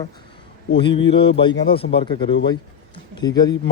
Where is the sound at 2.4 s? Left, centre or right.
Centre.